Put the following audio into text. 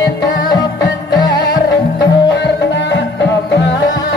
Banjar.